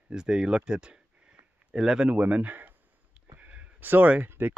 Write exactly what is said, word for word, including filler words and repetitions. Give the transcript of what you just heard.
Is they looked at eleven women. Sorry, they